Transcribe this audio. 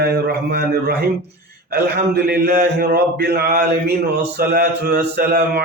Bismillahirrahmanirrahim. Elhamdülillahi Rabbil alemin ve salatu ve selamu.